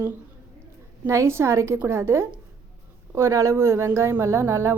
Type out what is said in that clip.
நைஸாக அரைக்கக்கூடாது. ஓரளவு வெங்காயமெல்லாம் நல்லா.